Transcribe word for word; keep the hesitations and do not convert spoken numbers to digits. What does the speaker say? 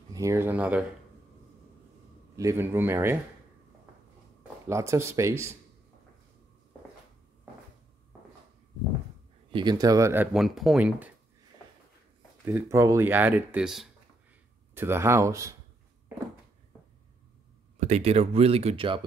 And here's another living room area. Lots of space. You can tell that at one point they probably added this to the house, but they did a really good job.